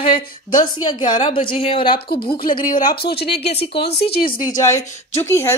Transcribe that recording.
है, 10 या 11 बजे हैं और आपको भूख लग रही है और आप सोच रहे हैं कि ऐसी कौन सी चीज दी जाए जो कि हेल्थ।